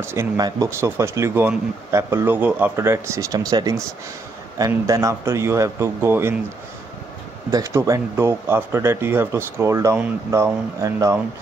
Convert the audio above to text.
In MacBook. So firstly go on Apple logo, after that system settings, and then after you have to go in desktop and dock. After that you have to scroll down, down and down.